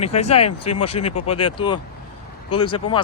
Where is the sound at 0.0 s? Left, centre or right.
Centre.